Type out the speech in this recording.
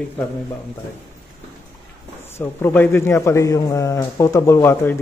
Para may baon tayo. So provided nga pala yung potable water.